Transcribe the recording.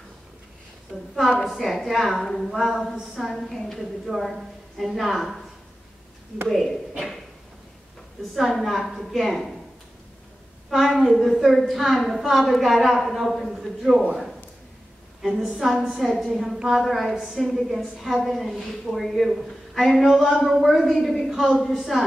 So the father sat down, and while his son came to the door and knocked, he waited. The son knocked again. Finally, the third time, the father got up and opened the door. And the son said to him, "Father, I have sinned against heaven and before you. I am no longer worthy to be called your son."